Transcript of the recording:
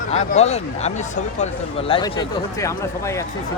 বলেন, আমি ছবি পরে চলবো, লাইভ তো হচ্ছে, আমরা সবাই একসাথে।